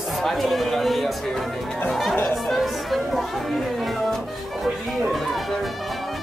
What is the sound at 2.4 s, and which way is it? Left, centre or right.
Music, centre.